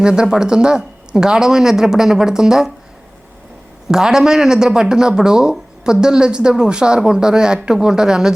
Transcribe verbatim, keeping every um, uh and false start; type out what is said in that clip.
నిద్ర పడుతుందా? గాఢమైన నిద్ర ఎప్పుడైనా పడుతుందా? గాఢమైన నిద్ర పట్టినప్పుడు పొద్దున్న లేచేటప్పుడు హుషారుగా ఉంటారు, యాక్టివ్గా ఉంటారు, ఎనర్జీ.